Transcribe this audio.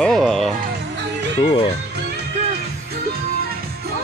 Oh, cool.